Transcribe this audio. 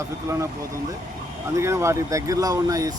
ట్రాఫిక్లోనే పోతుంది. అందుకని వాటికి దగ్గరలో ఉన్న ఈ